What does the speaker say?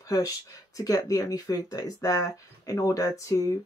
push to get the only food that is there in order to